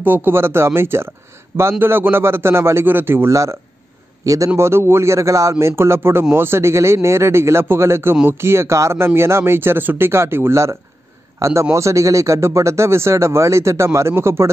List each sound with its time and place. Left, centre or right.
0.0 s a man's voice: right
3.3 s speech: right
4.6 s a man's voice: right